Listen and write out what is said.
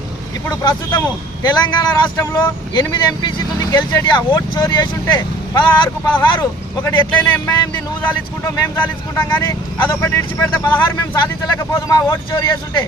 ఇప్పుడు ప్రస్తుతము తెలంగాణ రాష్ట్రంలో 8 ఎంపీ సీట్లు గెలిచేటి ఆ ఓటు చోరీ చేసి ఉంటే 16కు 16 ఒకటి ఎట్లయినా ఎంఐఎంది నువ్వు సాధించుకుంటావు మేము సాధించుకుంటాం, కానీ అదొకటి ఇడిచిపెడితే 16 మేము సాధించలేకపోదు మా ఓటు చోరీ చేస్తుంటే.